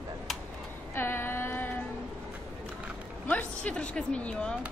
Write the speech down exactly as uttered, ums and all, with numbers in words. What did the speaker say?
Eee, moje życie się troszkę zmieniło.